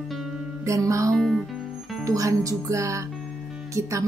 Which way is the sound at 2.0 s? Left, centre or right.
Right.